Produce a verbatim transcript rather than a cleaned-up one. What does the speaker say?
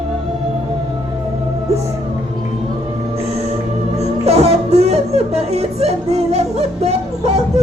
Mahapdi at mapait sa dilang handang.